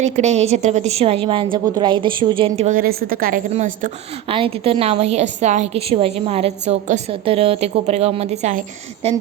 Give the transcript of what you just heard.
इकडे हे छत्रपती शिवाजी महाराजांचा पुतळा, इथं शिवजयंती वगैरे असतं तर कार्यक्रम असतो आणि तिथं नावही असं आहे की शिवाजी महाराज चौक असं, तर ते कोपरगावमध्येच आहे.